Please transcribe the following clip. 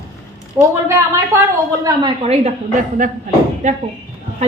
ও বলবে আমায় কর, ও বলবে আমায় কর। এই দেখো দেখো দেখো, খালি দেখো।